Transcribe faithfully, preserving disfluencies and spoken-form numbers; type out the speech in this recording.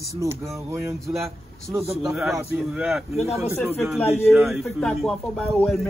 Slogan, voyon di la, slogan ta frape. Yo nan se fake la ye, fake ta kwa, fò ba yo wel.